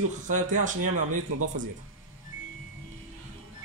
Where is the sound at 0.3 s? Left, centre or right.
Right.